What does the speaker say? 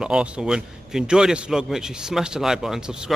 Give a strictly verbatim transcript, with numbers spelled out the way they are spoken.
Arsenal win. If you enjoyed this vlog, make sure you smash the like button, subscribe.